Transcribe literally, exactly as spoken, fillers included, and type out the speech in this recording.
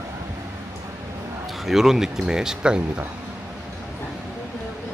자, 요런 느낌의 식당입니다.